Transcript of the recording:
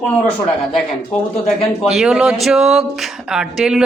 1500 টাকা। দেখেন কবুতর দেখেন, quality। Yellow চোখ আর টেল।